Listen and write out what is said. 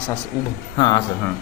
असं असं उभं, हां, असं, हां.